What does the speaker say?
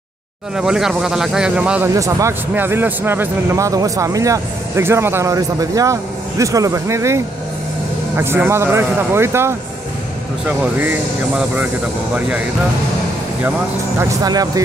Τον Πολύκαρπο Καταλακτά για την ομάδα των Λιώσα Bucks. Μία δήλωση σήμερα παίζεται με την ομάδα των West Familia. Δεν ξέρω αν τα γνωρίζεις τα παιδιά. Δύσκολο παιχνίδι. Εντάξει, η ομάδα προέρχεται από ήττα. Τους έχω δει, η ομάδα προέρχεται από βαριά ήττα. Δικιά μας. Εντάξει, ήταν από